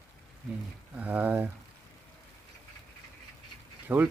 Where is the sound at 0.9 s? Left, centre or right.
Right.